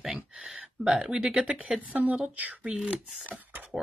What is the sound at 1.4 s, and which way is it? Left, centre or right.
Speech, right.